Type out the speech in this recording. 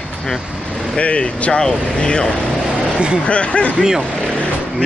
Hey, ciao, mio. Mio.